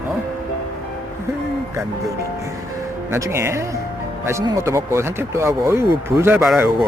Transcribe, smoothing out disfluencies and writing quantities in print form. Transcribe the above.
어? 간돌이. 나중에 맛있는 것도 먹고 산책도 하고. 어휴, 볼살 봐라 요거.